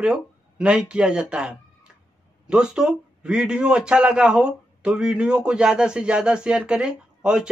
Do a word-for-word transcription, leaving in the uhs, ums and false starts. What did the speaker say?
प्रयोग नहीं किया जाता है। दोस्तों, वीडियो अच्छा लगा हो तो वीडियो को ज़्यादा से ज़्यादा शेयर करें और।